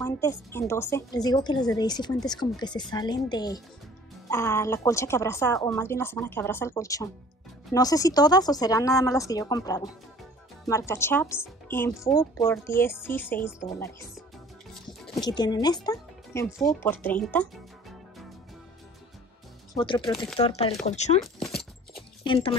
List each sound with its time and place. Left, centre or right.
0.0 s a woman's voice: centre
16.8 s music: centre
19.7 s speech: centre
21.2 s a sound: centre
22.2 s speech: centre